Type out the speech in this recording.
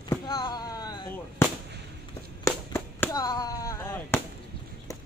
4, 5.